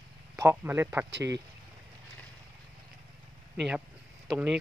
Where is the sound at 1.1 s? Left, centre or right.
Right.